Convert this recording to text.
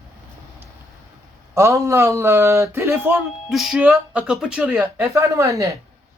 Allah Allah. Telefon düşüyor. Kapı çalıyor. Efendim anne.